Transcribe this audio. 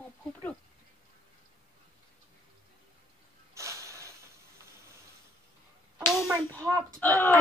Oh, mine popped, but